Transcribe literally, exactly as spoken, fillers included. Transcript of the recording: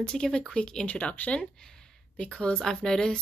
To give a quick introduction because I've noticed